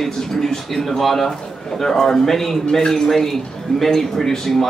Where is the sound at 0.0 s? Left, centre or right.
Centre.